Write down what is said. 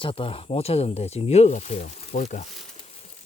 찾다 못 찾았는데 지금 여기 같아요. 보니까.